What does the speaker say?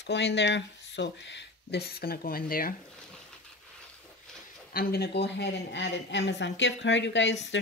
Going there. So this is gonna go in there. I'm gonna go ahead and add an Amazon gift card, you guys.